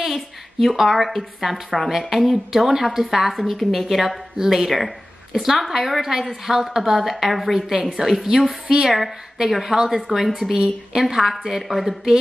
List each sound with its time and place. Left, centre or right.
0.0 s a woman's voice: centre
2.1 s a woman's voice: centre
4.6 s a woman's voice: centre
5.3 s a woman's voice: centre
5.6 s a woman's voice: centre
8.7 s a woman's voice: right
9.5 s a woman's voice: centre